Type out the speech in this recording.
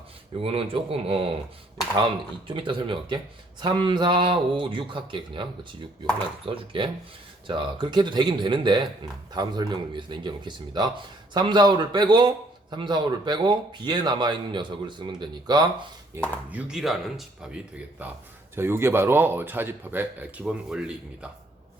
요거는 조금 다음 좀 이따 설명할게. 3, 4, 5, 6 할게 그냥. 그치? 6, 6 하나 좀 써줄게. 자, 그렇게 해도 되긴 되는데 다음 설명을 위해서 남겨놓겠습니다. 3, 4, 5를 빼고 3, 4, 5를 빼고 B에 남아있는 녀석을 쓰면 되니까 얘는 6이라는 집합이 되겠다. 자, 요게 바로 차집합의 기본 원리입니다.